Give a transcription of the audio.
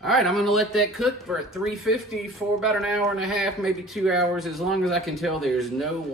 All right, I'm gonna let that cook for 350 for about an hour and a half, maybe 2 hours, as long as I can tell there's no